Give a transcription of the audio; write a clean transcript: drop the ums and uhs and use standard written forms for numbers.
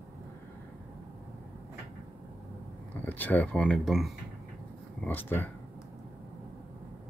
अच्छा है फ़ोन, एकदम मस्त है।